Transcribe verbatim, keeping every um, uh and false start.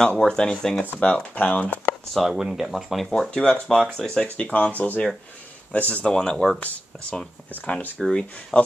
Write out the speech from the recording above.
Not worth anything, it's about a pound, so I wouldn't get much money for it. Two Xbox three sixty consoles here. This is the one that works. This one is kind of screwy.